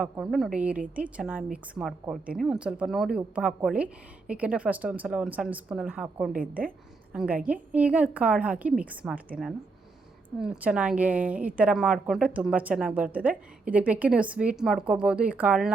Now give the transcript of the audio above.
ಹಾಕ್ಕೊಂಡು ನೋಡಿ ಈ ರೀತಿ ಚೆನ್ನಾಗಿ ಮಿಕ್ಸ್ ಮಾಡ್ಕೊಳ್ತೀನಿ. ಒಂದು ಸ್ವಲ್ಪ ನೋಡಿ ಉಪ್ಪು ಹಾಕ್ಕೊಳ್ಳಿ, ಏಕೆಂದರೆ ಫಸ್ಟ್ ಒಂದು ಸಲ ಒಂದು ಸಣ್ಣ ಸ್ಪೂನಲ್ಲಿ ಹಾಕ್ಕೊಂಡಿದ್ದೆ, ಹಾಗಾಗಿ ಈಗ ಕಾಳು ಹಾಕಿ ಮಿಕ್ಸ್ ಮಾಡ್ತೀನಿ ನಾನು. ಚೆನ್ನಾಗಿ ಈ ಥರ ಮಾಡಿಕೊಂಡ್ರೆ ತುಂಬ ಚೆನ್ನಾಗಿ ಬರ್ತದೆ. ಇದಕ್ಕೆ ಬೇಕಿ ನೀವು ಸ್ವೀಟ್ ಮಾಡ್ಕೋಬೋದು ಈ ಕಾಳನ್ನ.